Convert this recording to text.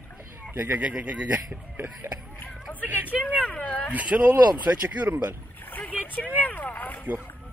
Gel gel gel gel gel gel. Su geçirmiyor mu? Yüzsene oğlum. Sen çekiyorum ben. Su geçirmiyor mu? Yok.